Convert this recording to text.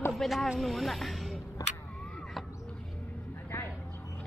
ไปทางนู้นอะ